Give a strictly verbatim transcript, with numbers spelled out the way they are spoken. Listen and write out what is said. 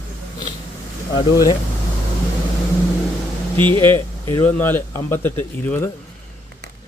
Adoor T A എഴുപത്തിനാല് അമ്പത്തെട്ട് ഇരുപത്.